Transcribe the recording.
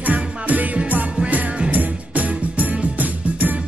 Time my baby walk round.